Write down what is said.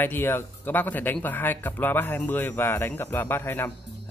Thì các bác có thể đánh vào hai cặp loa bass 20 và đánh cặp loa bass 25.